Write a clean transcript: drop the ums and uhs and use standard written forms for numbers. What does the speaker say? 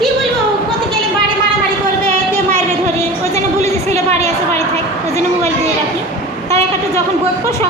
কী বলবো, কোথায় গেলে বাড়ি মারামারি করবে, কে মারবে ধরে, ওই জন্য বলি যে ছেলে বাড়ি আছে, বাড়ি থাক, ওই জন্য মোবাইল দিয়ে রাখি। তাই একটা যখন বকবো।